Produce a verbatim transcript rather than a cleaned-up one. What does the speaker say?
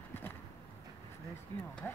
Fresquinho, ¿eh?